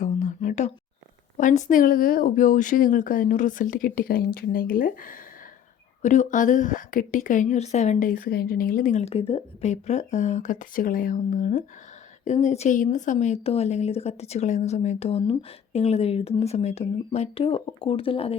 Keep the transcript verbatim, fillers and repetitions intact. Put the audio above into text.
കേട്ടോ. വൺസ് നിങ്ങളിത് ഉപയോഗിച്ച് നിങ്ങൾക്ക് അതിന് റിസൾട്ട് കിട്ടിക്കഴിഞ്ഞിട്ടുണ്ടെങ്കിൽ, ഒരു അത് കിട്ടിക്കഴിഞ്ഞ് ഒരു സെവൻ ഡേയ്സ് കഴിഞ്ഞിട്ടുണ്ടെങ്കിൽ നിങ്ങൾക്കിത് പേപ്പർ കത്തിച്ച് കളയാവുന്നതാണ്. ഇത് ചെയ്യുന്ന സമയത്തോ അല്ലെങ്കിൽ ഇത് കത്തിച്ച് കളയുന്ന സമയത്തോ ഒന്നും, നിങ്ങളിത് എഴുതുന്ന സമയത്തൊന്നും മറ്റു കൂടുതൽ അത്.